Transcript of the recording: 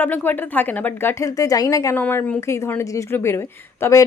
Problem খুব একটা থাকে না, বাট গাট হেলথে জানি না কেন আমার মুখে এই ধরনের জিনিসগুলো বেরোয়। তবে।